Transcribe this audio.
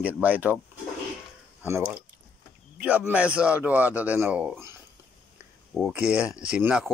Get bite up. And I go drop my salt water then now. Okay, see him knock.